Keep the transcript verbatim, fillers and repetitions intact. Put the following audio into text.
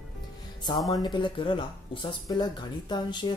සාමාන්‍ය පෙළ කරලා උසස් පෙළ ගණිතාංශය.